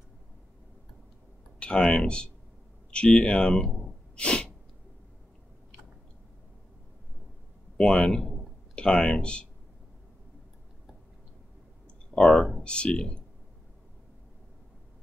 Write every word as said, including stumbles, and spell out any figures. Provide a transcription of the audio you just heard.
Times G M one times R C.